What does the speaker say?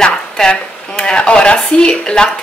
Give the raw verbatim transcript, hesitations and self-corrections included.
Latte. Ora sì, latte.